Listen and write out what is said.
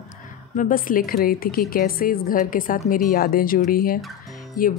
मैं बस लिख रही थी कि कैसे इस घर के साथ मेरी यादें जुड़ी हैं। ये।